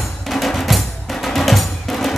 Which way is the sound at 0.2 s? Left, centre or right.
Centre.